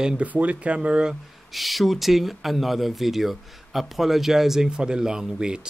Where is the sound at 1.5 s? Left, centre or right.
Centre.